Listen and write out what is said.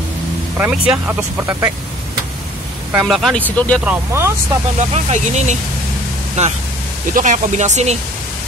Remix ya atau Super TT. Rem belakang di situ dia tromol, stop belakang kayak gini nih. Nah, itu kayak kombinasi nih.